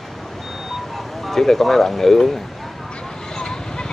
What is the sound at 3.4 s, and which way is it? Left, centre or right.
Vehicle, left.